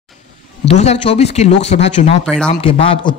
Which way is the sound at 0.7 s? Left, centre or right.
Left.